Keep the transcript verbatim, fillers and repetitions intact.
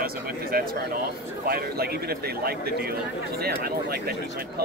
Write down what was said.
Doesn't win, does that turn off fighter? Like, even if they like the deal, well, damn, I don't like that he went public.